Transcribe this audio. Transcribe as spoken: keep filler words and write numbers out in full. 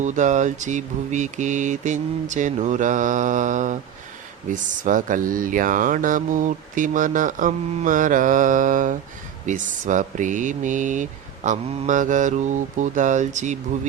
దాల్చి భువికే తెంచెనురా. విశ్వకళ్యాణమూర్తి మన అమ్మరా, విశ్వప్రేమే అమ్మగ రూపుదాల్చి భువి.